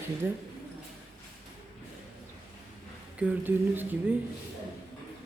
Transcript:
Şekilde. Gördüğünüz gibi.